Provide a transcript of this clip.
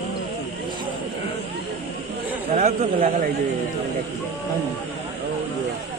তারাও তো খেলা খেলাইলে।